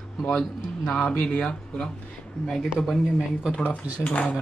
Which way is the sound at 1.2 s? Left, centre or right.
Left.